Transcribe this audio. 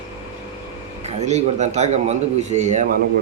కదిలీకూడదంట, మందు పూసే ఏమనకూడదు.